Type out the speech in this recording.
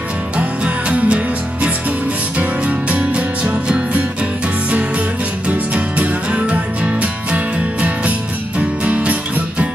All I missed, it's going straight to the top of the bestsellers list when I write. The book.